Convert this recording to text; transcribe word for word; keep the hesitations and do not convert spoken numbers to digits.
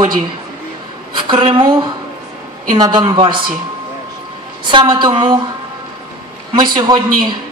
В Криму і на Донбасі. Саме тому ми сьогодні.